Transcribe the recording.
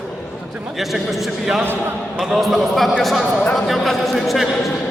Jeszcze ktoś przebija? Mamy ostatnia szansa, ostatnia okazja, żeby przebić.